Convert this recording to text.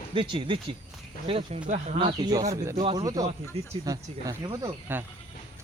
দিচ্ছি দিচ্ছি, ঠিক আছে, না কিছু অসুবিধা নেই। করবো তো? দিচ্ছি দিচ্ছি। হ্যাঁ। নেবো তো? হ্যাঁ।